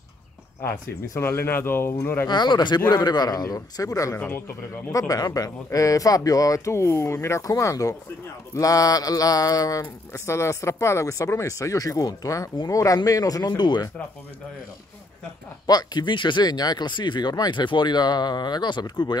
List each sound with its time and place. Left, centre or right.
0.6 s speech: left
2.2 s speech: left
2.9 s speech: left
15.6 s speech: left